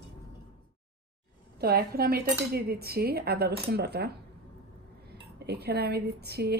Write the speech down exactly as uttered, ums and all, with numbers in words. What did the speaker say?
তো এখন আমি এটাতে দিয়ে দিচ্ছি আদা রসুন বাটা। এখানে আমি দিচ্ছি।